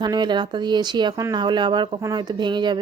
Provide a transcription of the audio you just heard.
এখানে লতা দিয়েছি এখন, না হলে আবার কখন হয়তো ভেঙে যাবে।